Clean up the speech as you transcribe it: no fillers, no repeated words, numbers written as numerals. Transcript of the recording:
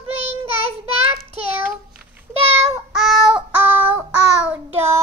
Bring us back to do, O, O, O, do.